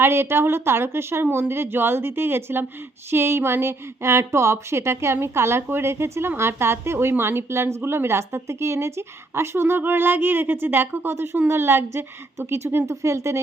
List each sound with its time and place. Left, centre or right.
0.0 s speech: right